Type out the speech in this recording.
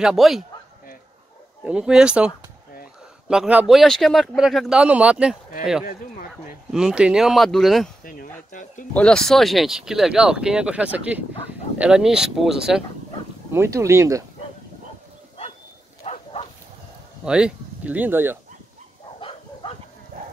Maracujá boi? É. Eu não conheço não. É. Maracujá boi acho que é maracujá que dá no mato, né? aí, ó. É, É do mato mesmo. Não tem nenhuma madura, né? Tem não, tá tudo. Olha só, gente, que legal. Quem ia gostar disso aqui era minha esposa, certo? Muito linda. Aí, que linda aí, ó.